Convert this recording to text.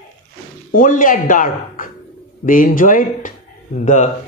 Only at dark they enjoyed the